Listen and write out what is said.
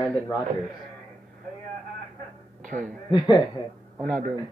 Brendan Rodgers. Okay. I'm not doing.